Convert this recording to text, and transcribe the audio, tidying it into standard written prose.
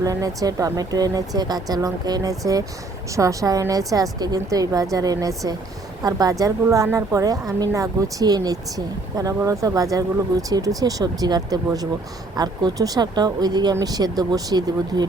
এনেছে, টমেটো এনেছে, কাঁচা লঙ্কা এনেছে, শসা এনেছে। আজকে কিন্তু এই বাজার এনেছে। আর বাজারগুলো আনার পরে আমি না গুছিয়ে নিচ্ছি, কেন বলো তো, বাজারগুলো গুছিয়ে টুছিয়ে সবজি কাটতে বসবো। আর কচু শাকটা ওইদিকে আমি সেদ্ধ বসিয়ে দেবো ধুয়ে।